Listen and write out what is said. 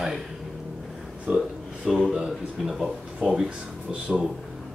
Hi. So it's been about 4 weeks or so.